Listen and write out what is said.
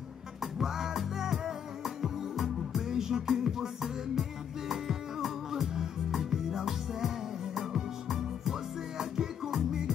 Guardei o beijo que você me deu, pedir aos céus, você aqui comigo.